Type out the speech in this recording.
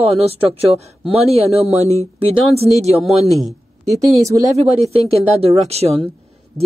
Or no structure, money or no money, we don't need your money. The thing is, will everybody think in that direction?